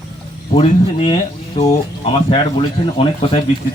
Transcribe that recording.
পরিবেশ নিয়ে তো আমার স্যার বলেছেন অনেক কথাই বিস্তৃত।